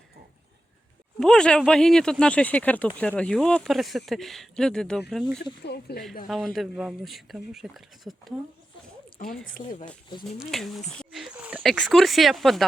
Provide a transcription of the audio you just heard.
Боже, а в багіні тут наша ще й картопля. Йо, пересити. Люди добрі, ну що. Картопля, да. А вон де бабочка, боже, красота. А вон слива. Познімай мені. Екскурсія по.